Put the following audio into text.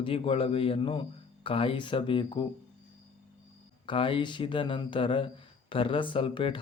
ಗೋಧಿಗೊಳವೆಯನ್ನು ಕಾಯಿಸಬೇಕು. ಕಾಯಿಸಿದ ನಂತರ ಫೆರ್ರಸ್ ಸಲ್ಫೇಟ್.